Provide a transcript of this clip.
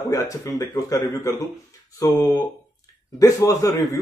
कोई अच्छी फिल्म देख के उसका रिव्यू कर दूं। So this was the review.